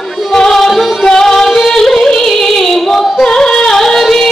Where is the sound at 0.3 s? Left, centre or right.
Centre.